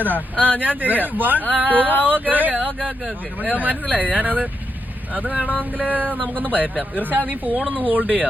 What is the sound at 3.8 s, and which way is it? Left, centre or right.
Speech, right.